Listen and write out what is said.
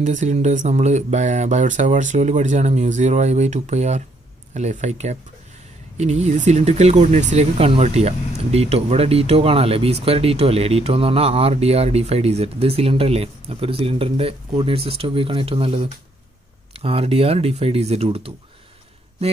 The cylinders നമ്മൾ Biot സാവാർട്സ് ലോയിൽ പഠിച്ചാണ് mu 0 I by 2 pi r അല്ലേ, ഫൈ ക്യാപ്പ്. ഇനി ഇത് സിലിണ്ടറിക്കൽ കോർഡിനേറ്റ്സിലേക്ക് കൺവേർട്ട് ചെയ്യാം. ഡീറ്റോ, ഇവിടെ ഡീറ്റോ കാണാമല്ലേ, B square ഡീറ്റോ അല്ലേ. ഡീറ്റോ എന്ന് പറഞ്ഞാൽ r d r d phi d z. ഇത് സിലിണ്ടർ അല്ലേ, അപ്പോൾ ഒരു സിലിണ്ടറിന്റെ കോർഡിനേറ്റ് സിസ്റ്റം ഉപയോഗിക്കാൻ ഏറ്റവും നല്ലത്. R d r d phi d z കൊടുത്തു.